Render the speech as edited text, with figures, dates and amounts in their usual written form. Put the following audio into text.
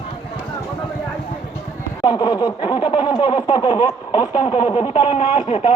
2টা পর্যন্ত অবস্থান করবো। যদি তারা না আসে।